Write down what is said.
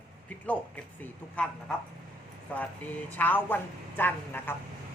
พิษโลก FC ทุกท่านนะครับ สวัสดีเช้าวันจันทร์นะครับ